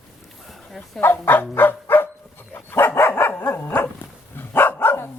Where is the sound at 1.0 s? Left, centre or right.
Left.